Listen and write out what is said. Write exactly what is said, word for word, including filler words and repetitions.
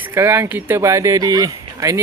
Sekarang kita berada di, ini.